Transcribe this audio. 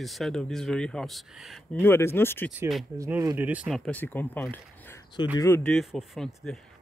The side of this very house. No, there's no street here. There's no road there. This is not person compound. So the road there for front there.